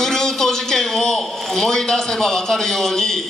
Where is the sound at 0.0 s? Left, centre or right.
Centre.